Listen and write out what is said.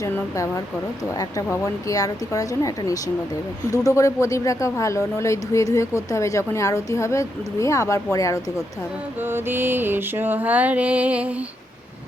জন্য ব্যবহার করো। তো একটা ভগবানকে আরতি করার জন্য, একটা নৃসিংহদেবের। দুটো করে প্রদীপ রাখা ভালো, নইলে ওই ধুয়ে ধুয়ে করতে হবে, যখনই আরতি হবে ধুয়ে আবার পরে আরতি করতে হবে। জগদীশ হরে।